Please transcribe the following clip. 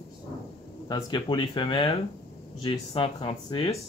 Tandis que pour les femelles, j'ai 136.